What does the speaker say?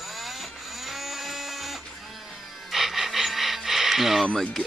Oh my god.